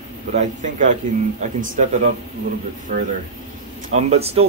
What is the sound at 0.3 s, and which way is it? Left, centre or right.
Speech, right.